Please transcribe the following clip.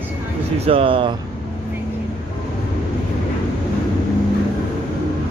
This is